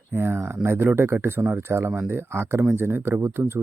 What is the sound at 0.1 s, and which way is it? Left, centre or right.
Speech, right.